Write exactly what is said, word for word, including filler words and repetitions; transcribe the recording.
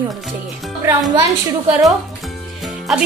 होनी चाहिए। अब राउंड वन शुरू करो। अभी।